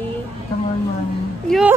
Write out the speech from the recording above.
Come on, mommy. Yo!